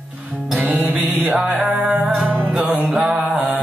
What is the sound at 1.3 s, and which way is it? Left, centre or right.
Music, centre.